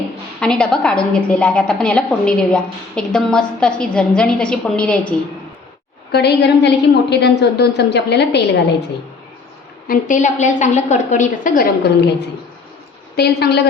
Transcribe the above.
आणि डबा काढून घेतलेला आहे. आता आपण याला फोडणी देऊया. एकदम मस्त अशी झणझणीत अशी फोडणी द्यायची. कढई गरम झाली की मोठे दोन चमचे आपल्याला तेल घालायचे आणि तेल आपल्याला चांगलं कडकडीत असं गरम करून घ्यायचं आहे. तेल चांगलं.